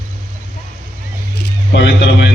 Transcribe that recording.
పవిత్రమైన.